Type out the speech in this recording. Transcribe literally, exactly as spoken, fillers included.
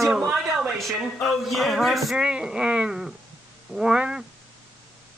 Steal my Dalmatian. Oh yeah, hundred and one.